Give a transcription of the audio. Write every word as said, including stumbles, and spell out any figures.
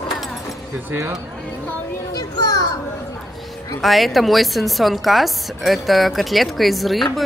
А это мой сенсон кас, это котлетка из рыбы.